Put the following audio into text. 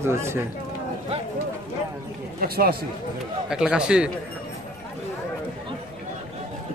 হচ্ছে 180। 1,80,000।